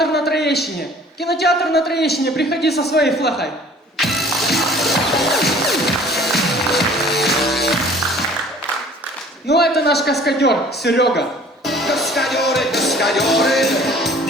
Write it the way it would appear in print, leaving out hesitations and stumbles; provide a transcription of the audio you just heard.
На Троещине. Кинотеатр на Троещине, приходи со своей флехой. Ну, это наш каскадер, Серега. Каскадеры, каскадеры.